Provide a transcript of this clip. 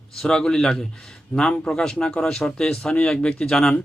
ছোড়াগুলি লাগে। নাম প্রকাশ না করার শর্তে স্থানীয় এক ব্যক্তি জানান।